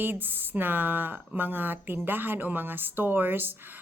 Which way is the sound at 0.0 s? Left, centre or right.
Right.